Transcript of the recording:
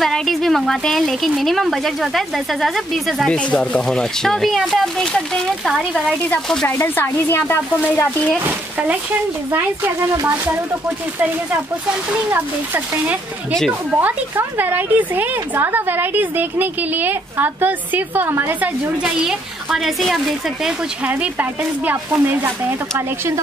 Varieties भी मंगवाते हैं, लेकिन मिनिमम बजट जो होता है 10,000 से 20,000 20,000 का होना चाहिए। तो अभी यहाँ पे आप देख सकते हैं सारी वैरायटीज आपको ब्राइडल साड़ीज यहाँ पे आपको मिल जाती है। कलेक्शन डिजाइन की अगर मैं बात करूँ तो कुछ इस तरीके से आपको सैम्पलिंग आप देख सकते हैं। ये तो बहुत ही कम वैरायटीज है, ज्यादा वैरायटीज देखने के लिए आप सिर्फ हमारे साथ जुड़ जाइए। और ऐसे ही आप देख सकते हैं कुछ हैवी पैटर्न्स भी आपको मिल जाते हैं। तो कलेक्शन तो।